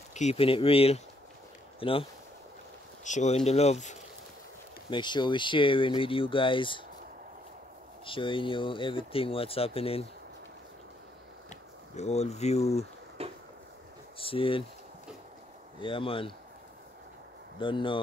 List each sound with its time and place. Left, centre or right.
0.1 s speech: left
8.0 s speech: left
11.9 s speech: left
13.2 s a sound: right
14.1 s speech: left
15.8 s speech: left
17.6 s speech: left